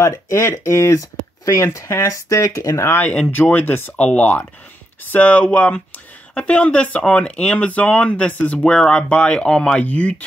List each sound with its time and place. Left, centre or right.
0.0 s speech: left
3.0 s speech: left
3.5 s speech: left
3.9 s speech: left
5.0 s speech: left